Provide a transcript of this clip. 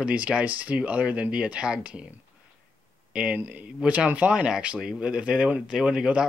For these guys to do other than be a tag team. And which I'm fine, actually. If they wanted to go that